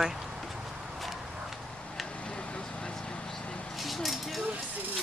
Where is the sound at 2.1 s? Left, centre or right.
Left.